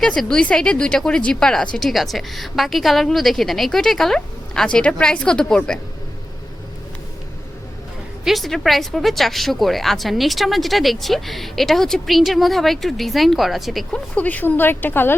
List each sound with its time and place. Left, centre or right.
0.0 s a woman's voice: centre
8.2 s speech: centre
13.9 s speech: left